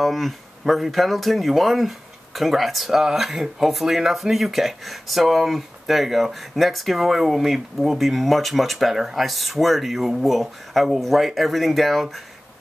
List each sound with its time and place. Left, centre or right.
0.0 s speech: centre